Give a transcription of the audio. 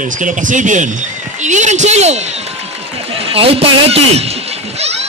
Que lo paséis bien. ¡Y viva el Chelo! ¡Aupa, Leti!